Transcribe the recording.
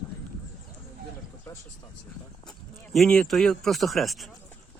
Володимир, то перша станція, так? Ні, ні, то є просто хрест.